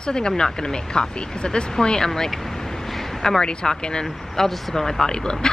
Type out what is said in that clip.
So I think I'm not gonna make coffee because at this point I'm like, I'm already talking and I'll just sip on my BodyBloom.